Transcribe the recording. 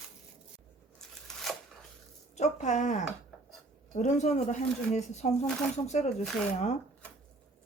쪽파 오른손으로 한 줌 해서 송송송송 썰어주세요.